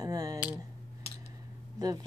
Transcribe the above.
And then the